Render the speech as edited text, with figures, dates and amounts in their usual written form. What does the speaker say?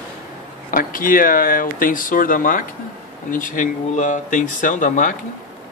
Aqui é o tensor da máquina, a gente regula a tensão da máquina.